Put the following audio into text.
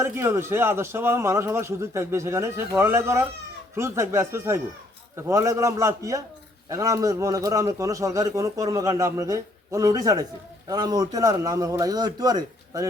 কি হবে, সে আদর্শভাবে মানুষ হওয়ার সুযোগ থাকবে, সেখানে সে পড়ালেখা করার সুযোগ থাকবে, স্পেস থাকবে। তো পড়ালেখা করলাম লাভ কি? এখন আমি মনে করো আমি কোনো সরকারি কোনো কর্মকাণ্ড আপনাকে কোনো নোটিশ ছাড়াইছি, এখন আমি উঠতে না আমি হলাই যদি উঠতে পারে তাহলে।